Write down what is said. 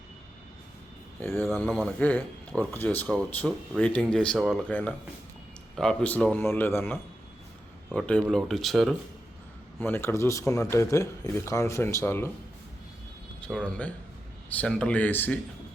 ఇది ఏదన్నా మనకి వర్క్ చేసుకోవచ్చు. వెయిటింగ్ చేసే వాళ్ళకైనా, ఆఫీస్లో ఉన్న వాళ్ళు ఏదన్నా ఒక టేబుల్ ఒకటి ఇచ్చారు. మనం ఇక్కడ చూసుకున్నట్టయితే ఇది కాన్ఫరెన్స్ హాల్ చూడండి, సెంట్రల్ ఏసీ.